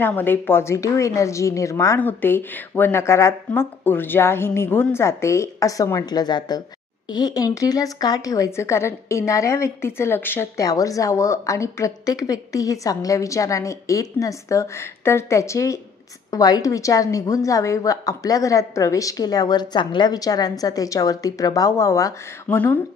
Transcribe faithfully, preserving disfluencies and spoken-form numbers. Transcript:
घरामध्ये positive energy निर्माण होते व नकारात्मक ऊर्जा ही निघून जाते असं म्हटलं जातं. हे एंट्रीलाच का ठेवायचं, कारण येणाऱ्या व्यक्तीचं लक्ष त्यावर जावं आणि प्रत्येक व्यक्ती हे चांगल्या विचाराने येत नसतं, तर त्याचे वाईट विचार निघून जावे व आपल्या घरात प्रवेश केल्यावर चांगल्या विचारांचा त्याच्यावरती प्रभाव व्हावा म्हणून.